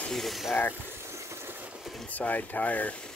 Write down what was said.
See the back inside tire.